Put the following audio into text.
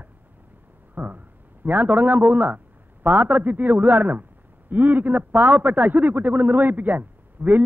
ഞാൻ തുടങ്ങാൻ പോകുന്ന പാത്രച്ചിട്ടിയുടെ ഉദ്ഘാടനം ഈ ഇരിക്കുന്ന പാവപ്പെട്ട അശ്വതി കുട്ടിയെ കൊണ്ട് നിർവഹിപ്പിക്കാൻ വലിയ.